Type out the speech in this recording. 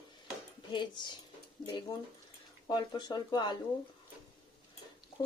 Veg বেগুন, অল্প স্বল্প আলু। খুব।